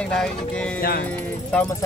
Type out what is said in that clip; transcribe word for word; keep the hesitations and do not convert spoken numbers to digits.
Nakikisama sa